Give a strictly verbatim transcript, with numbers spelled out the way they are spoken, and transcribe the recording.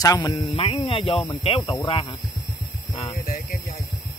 Sao mình máng vô mình kéo trụ ra hả? À. Để kéo dây.